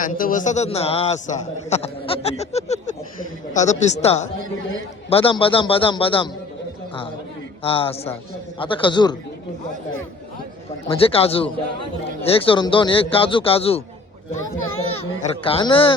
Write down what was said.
शांत बसतच ना. हा असा. आता पिस्ता, बदाम बदाम बदाम बदाम. हा हा असा. आता खजूर म्हणजे काजू. एक सोडून दोन, एक काजू काजू. अरे का ना.